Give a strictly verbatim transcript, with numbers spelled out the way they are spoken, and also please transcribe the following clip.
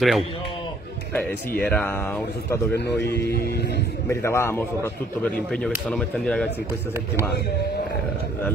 tre a uno. Eh sì, era un risultato che noi meritavamo, soprattutto per l'impegno che stanno mettendo i ragazzi in questa settimana. Eh,